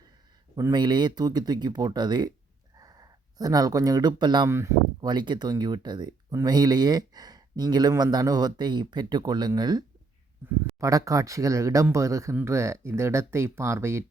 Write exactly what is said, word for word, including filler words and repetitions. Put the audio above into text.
உண்மையிலேயே தூக்கி தூக்கி போட்டது. அதனால் கொஞ்சம் இடுப்பெல்லாம் வலிக்க துவங்கிவிட்டது. உண்மையிலேயே நீங்களும் அந்த அனுபவத்தை பெற்றுக்கொள்ளுங்கள். படக்காட்சிகள் இடம்பெறுகின்ற இந்த இடத்தை பார்வையிட்டு.